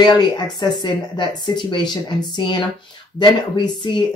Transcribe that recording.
Really accessing that situation and seeing. Then we see